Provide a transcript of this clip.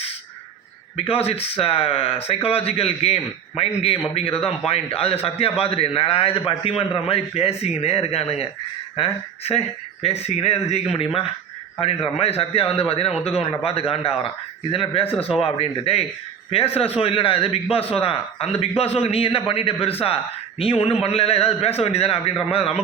Because it's psychological game, mind game அப்படிங்கிறது தான் point. அதில் சத்யா பார்த்துட்டு என்னடா இது பட்டிமன்ற மாதிரி பேசிக்கினே இருக்கானுங்க, சரி பேசிக்கினே இருந்து ஜெயிக்க முடியுமா அப்படின்ற மாதிரி சத்யா வந்து பார்த்தீங்கன்னா முத்துக்குமரனை பார்த்து காண்டாகிறான். இது என்ன பேசுகிற ஷோவா அப்படின்ட்டு. டேய் பேசுகிற ஷோ இல்லைடா, இது Bigg Boss show தான். அந்த பிக் பாஸ் ஷோக்கு நீ என்ன பண்ணிட்ட பெருசா? நீ ஒன்றும் பண்ணல, ஏதாவது பேச வேண்டியதானே அப்படின்ற மாதிரி நமக்கு.